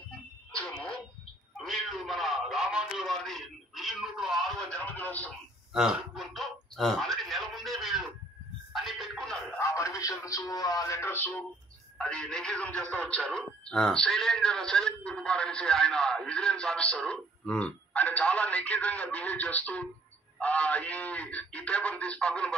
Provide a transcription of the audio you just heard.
సంవత్సరము వీళ్ళు మన రామానుజుల వారిని 1106వ జన్మదినోత్సవం జరుపుకుంటూ అలాగే నెల ముందే వీళ్ళు అన్ని పెట్టుకున్నారు. ఆ పర్మిషన్స్, ఆ లెటర్స్, అది నెగ్లిజం చేస్తా వచ్చారు. శైలేంద్ర కుమార్ అనేసి ఆయన విజిలెన్స్ ఆఫీసరు, ఆయన చాలా నెగ్లిజం గా బిహేవ్ చేస్తూ ఈ పేపర్ తీసి పక్కన.